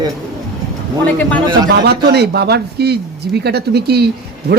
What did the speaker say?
অনেকে মানসিক বাবা তো নেই, বাবার কি জীবিকাটা তুমি কি ধরে?